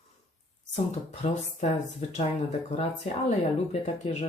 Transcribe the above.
Są to proste, zwyczajne dekoracje, ale ja lubię takie rzeczy.